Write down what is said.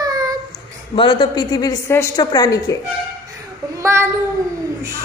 বলো তো পৃথিবীর শ্রেষ্ঠ প্রাণীকে? মানুষ।